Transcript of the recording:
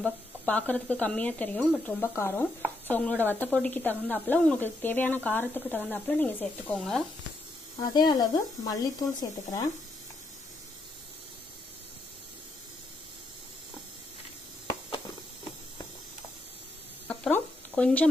ரொம்ப பார்க்குறதுக்கு கம்மியாக தெரியும், பட் ரொம்ப காரம். ஸோ உங்களோட வத்தப்பொடிக்கு தகுந்தாப்புல, உங்களுக்கு தேவையான காரத்துக்கு தகுந்தாப்புல நீங்கள் சேர்த்துக்கோங்க. அதே அளவு மல்லித்தூள் சேர்த்துக்கிறேன். அப்புறம் கொஞ்சம்